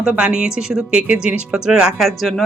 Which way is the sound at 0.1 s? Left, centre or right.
Right.